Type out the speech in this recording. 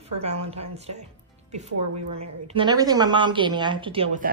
For Valentine's Day before we were married. And then everything my mom gave me, I have to deal with that.